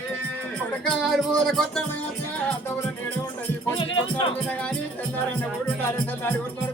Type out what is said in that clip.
కొడక మూల కొట్లాడగా అద్దముల నీడ ఉంటది. కొట్లాడుతున్నా కానీ తెల్లారన్న ఊడు ఉండాలి, తెల్లారి కొట్లాడు.